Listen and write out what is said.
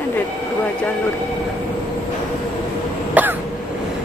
Ada dua jalur.